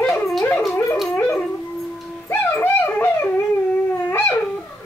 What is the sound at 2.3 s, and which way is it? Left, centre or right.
Dog, left.